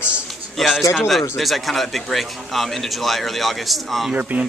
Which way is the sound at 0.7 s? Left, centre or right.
Centre.